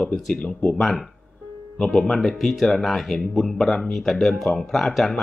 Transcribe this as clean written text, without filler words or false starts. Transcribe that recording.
เป็นศิษย์หลวงปู่มั่น หลวงปู่มั่นได้พิจารณาเห็นบุญบารมีแต่เดิมของพระอาจารย์ม